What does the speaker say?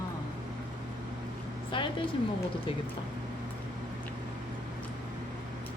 쌀 대신 먹어도 되겠다.